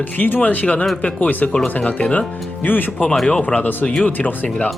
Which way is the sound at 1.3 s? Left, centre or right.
Left.